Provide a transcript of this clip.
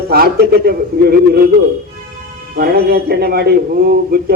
ಸಾರ್ಥಕತೆ ಇರುವುದು ಸ್ಮರಣ ದಿನಾಚರಣೆ ಮಾಡಿ ಹೂ ಗುಚ್ಛ.